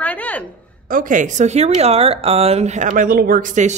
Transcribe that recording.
Right in. Okay, so here we are at my little workstation.